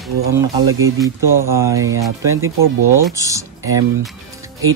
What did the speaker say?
So, ang nakalagay dito ay 24 volts M8.